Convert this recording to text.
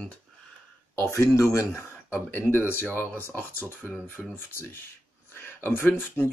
Erfindungen am Ende des Jahres 1855. Am 5.